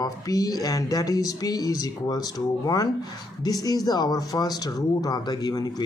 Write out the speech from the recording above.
Of p, and that is p is equals to 1. This is our first root of the given equation.